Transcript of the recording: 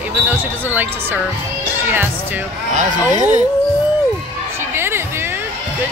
Even though she doesn't like to serve, she has to. Ah, she did it. She did it, dude. Good.